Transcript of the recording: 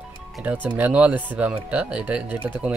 এটা হচ্ছে manual AC pump একটা, এটা যেটাতে কোনো